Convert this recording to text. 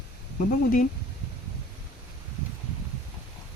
Mabango din.